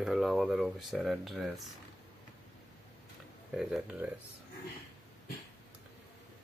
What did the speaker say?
হলো আমাদের অফিসের অ্যাড্রেস, এই যে অ্যাড্রেস।